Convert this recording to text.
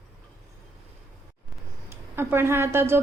आपण हा आता जो